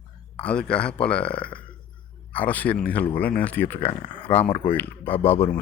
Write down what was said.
அதுக்காக பல அரசியல் நிகழ்வுகளை நிகழ்த்திக்கிட்டு இருக்காங்க. ராமர் கோயில், பாபர்.